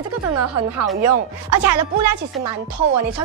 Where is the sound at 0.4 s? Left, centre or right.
Right.